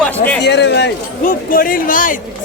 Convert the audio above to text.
ভাই খুব কঠিন ভাই।